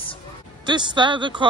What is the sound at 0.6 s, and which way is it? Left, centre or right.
Speech, centre.